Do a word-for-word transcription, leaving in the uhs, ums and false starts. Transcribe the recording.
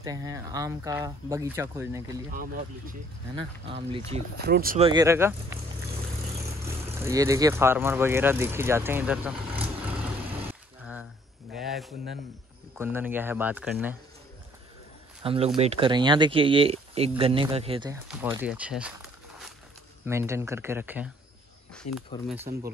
हैं आम का बगीचा खोजने के लिए, आम और लीची है ना, आम लीची फ्रूट्स वगैरह का। तो ये देखिए फार्मर वगैरह देखे जाते हैं इधर तो। हाँ गया है कुंदन, कुंदन गया है बात करने, हम लोग वेट कर रहे हैं। यहाँ देखिए ये एक गन्ने का खेत है, बहुत ही अच्छे से मेंटेन करके रखे हैं। इंफॉर्मेशन बोल।